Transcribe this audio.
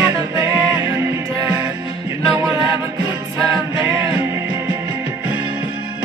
Then, Dad, you know we'll have a good time then.